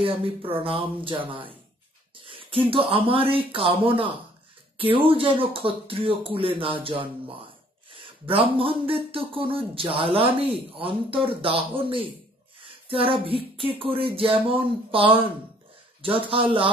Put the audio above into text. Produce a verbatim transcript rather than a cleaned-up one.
আমি প্রণাম জানাই, কিন্তু আমার এই কামনা কেউ যেন ক্ষত্রিয় কুলে না জন্মায়। ব্রাহ্মণদের তো কোনো জ্বালা নেই, অন্তর্দাহ নেই, তারা ভিক্ষে করে যেমন পান যথা।